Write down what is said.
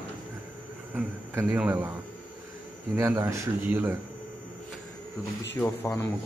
肯定的了，今天咱试机了，这都不需要发那么。